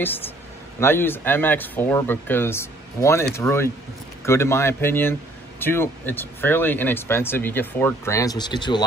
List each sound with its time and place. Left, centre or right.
0.7 s speech: centre